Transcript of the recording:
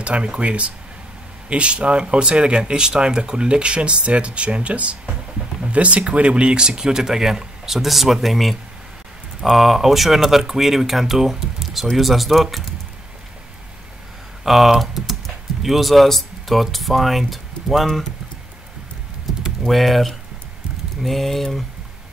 Time queries. Each time, I will say it again, each time the collection state changes, this query will be executed again. So this is what they mean. I will show you another query we can do. So users doc, users dot find one where name.